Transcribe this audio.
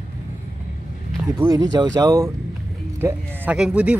Ibu ini jauh-jauh saking pundi?